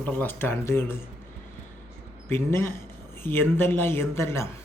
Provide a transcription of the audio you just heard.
കൊണ്ടുള്ള സ്റ്റണ്ടുകൾ, പിന്നെ എന്തെല്ലാം എന്തെല്ലാം.